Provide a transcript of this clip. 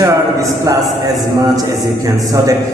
Share this class as much as you can so that